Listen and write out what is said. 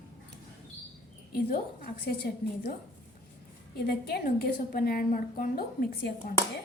ಇದು ಅಗಸೆ ಚಟ್ನಿ ಇದು. ಇದಕ್ಕೆ ನುಗ್ಗೆ ಸೊಪ್ಪನ್ನು ಆ್ಯಡ್ ಮಾಡಿಕೊಂಡು ಮಿಕ್ಸಿ ಹಾಕ್ಕೊಂಡಿದೆ.